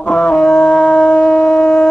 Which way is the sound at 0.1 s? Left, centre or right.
Centre.